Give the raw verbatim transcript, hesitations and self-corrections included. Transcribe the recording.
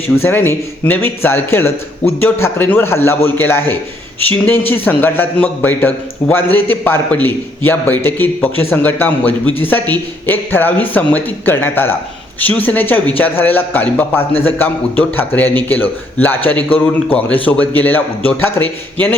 शिवसेनेने नवी चाल खेळत उद्धव ठाकरेंवर हल्लाबोल केला आहे. शिंदेंची संघटनात्मक बैठक वांद्रे येथे पार पडली. या बैठकीत पक्ष संघटना मजबूतीसाठी एक ठरावही संमतीत करण्यात आला. शिवसेनेच्या विचारधारेला काळिंबा फासण्याचं काम उद्धव ठाकरे यांनी केलं. लाचारी करून काँग्रेससोबत गेलेल्या उद्धव ठाकरे यांनी.